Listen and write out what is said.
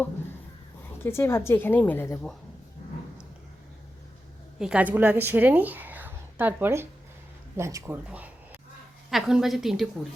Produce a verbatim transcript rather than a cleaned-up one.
কেচে ভাবছি এখানেই মেলে দেবো। এই কাজগুলো আগে সেরে নিই, তারপরে লাঞ্চ করব। এখন বাজে তিনটে কুড়ি।